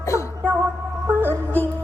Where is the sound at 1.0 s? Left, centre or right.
Right.